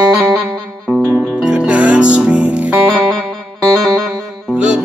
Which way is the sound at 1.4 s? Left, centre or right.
Centre.